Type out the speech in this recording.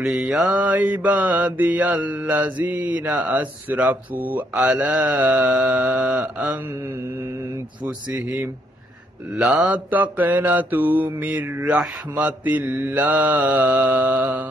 ইয়া ইবাদিয়াল্লাযীনা আসরাফু আলা আনফুসিহিম লা তাকনাতু মির রাহমাতিল্লাহ।